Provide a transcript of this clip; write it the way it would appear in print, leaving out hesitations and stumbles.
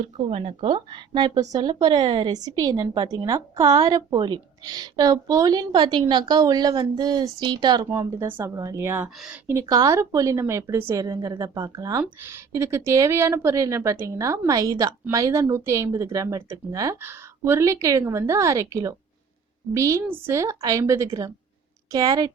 வணக்கம். நான் இப்போ சொல்ல போகிற ரெசிபி என்னென்னு பார்த்தீங்கன்னா காரப்போலி. போலின்னு பார்த்தீங்கன்னாக்கா உள்ளே வந்து ஸ்வீட்டாக இருக்கும், அப்படி தான் சாப்பிடுவோம் இல்லையா? இனி காரப்போலி நம்ம எப்படி செய்கிறதுங்கிறத பார்க்கலாம். இதுக்கு தேவையான பொருள் என்னென்னு பார்த்தீங்கன்னா மைதா 150 கிராம் எடுத்துக்கோங்க. உருளைக்கிழங்கு வந்து 1/2 kilo, beans 50 gram, carrot.